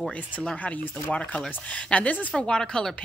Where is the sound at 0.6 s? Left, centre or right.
Left.